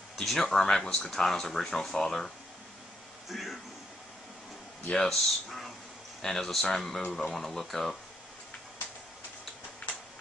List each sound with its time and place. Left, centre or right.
0.1 s speech: centre
3.3 s speech: centre
5.0 s speech: centre